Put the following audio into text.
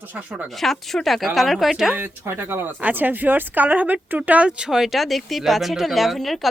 700 টাকা। 700 টাকা। কালার কয়টা? 6টা কালার আছে। আচ্ছা ভিউয়ার্স, কালার হবে টোটাল 6টা, দেখতেই পাচ্ছেন। এটা ল্যাভেন্ডার।